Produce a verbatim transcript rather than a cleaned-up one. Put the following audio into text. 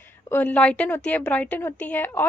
लाइटन होती है, ब्राइटन होती है और।